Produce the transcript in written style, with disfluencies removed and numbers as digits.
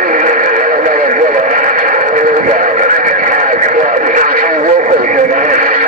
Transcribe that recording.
Another brother.